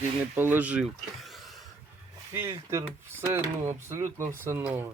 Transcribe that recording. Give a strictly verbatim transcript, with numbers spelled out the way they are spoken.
Не положив. Фільтр, все, ну, абсолютно все нове.